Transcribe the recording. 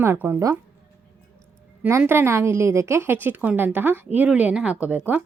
ಮಾಡಿಕೊಂಡು ನಂತರ ನಾವಿಲ್ಲಿ ಇದಕ್ಕೆ ಹೆಚ್ಚಿಟ್ಕೊಂಡಂತಹ ಈರುಳ್ಳಿಯನ್ನು ಹಾಕೋಬೇಕು.